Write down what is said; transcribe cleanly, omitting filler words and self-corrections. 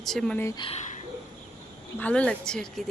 মানে ভালো লাগছে আর কি।